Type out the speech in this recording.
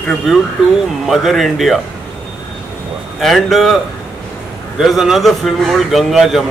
Tribute to Mother India. And there's another film called Ganga Jamuna.